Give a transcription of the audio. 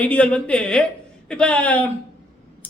ஐடிகள் வந்து இப்போ.